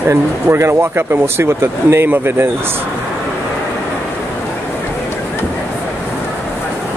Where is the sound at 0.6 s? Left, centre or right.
Right.